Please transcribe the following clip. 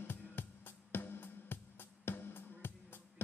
(no speech)